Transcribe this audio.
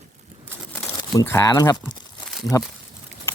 เบิ่งขามันครับ ครับ